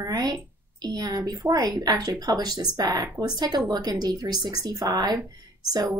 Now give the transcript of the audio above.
All right, and before I actually publish this back, let's take a look in D365. So